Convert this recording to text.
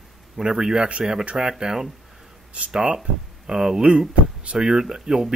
Whenever you actually have a track down. Stop, loop, so you'll be